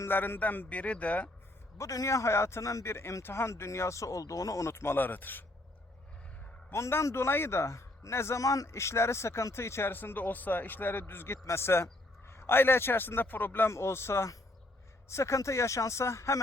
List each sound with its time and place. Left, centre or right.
0.1 s a man's voice: left
1.8 s speech: left
4.6 s a man's voice: left
6.7 s a man's voice: left
9.9 s a man's voice: left
13.7 s a man's voice: left